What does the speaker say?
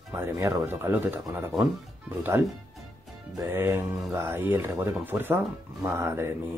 Madre mía, Roberto Carlos de tacón a tacón. Brutal. Venga, ahí el rebote con fuerza. Madre mía.